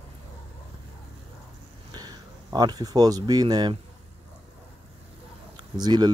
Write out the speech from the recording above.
Ar fi fost bine zilele.